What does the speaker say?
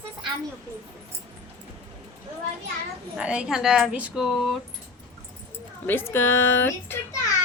আমিও পেয়েছি। আর এইখানটা বিস্কুট। বিস্কুট। বিস্কুটটা।